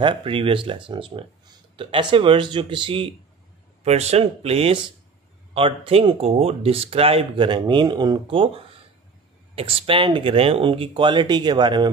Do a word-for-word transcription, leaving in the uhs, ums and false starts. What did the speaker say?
है previous lessons में। तो ऐसे वर्ड्स जो किसी पर्सन, प्लेस और थिंग को डिस्क्राइब करें, मीन उनको एक्सपेंड करें, उनकी क्वालिटी के बारे में।